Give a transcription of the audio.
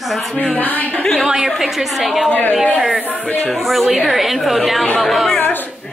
That's me. You want your pictures taken? We'll leave her info down below.